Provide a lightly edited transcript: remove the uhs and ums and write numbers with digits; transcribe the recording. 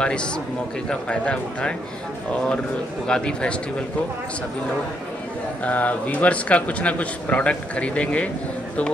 इस मौके का फ़ायदा उठाएं और उगादी फेस्टिवल को सभी लोग वीवर्स का कुछ ना कुछ प्रोडक्ट खरीदेंगे तो वो।